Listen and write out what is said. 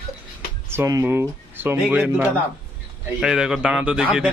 শম্ভু, শম্ভু এর নাম। এই দেখো দাঁতও দেখিয়ে।